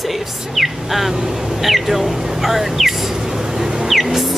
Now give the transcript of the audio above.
Safes and aren't.